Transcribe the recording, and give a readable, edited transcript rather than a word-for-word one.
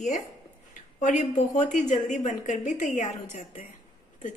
है और ये बहुत ही जल्दी बनकर भी तैयार हो जाता है। तो।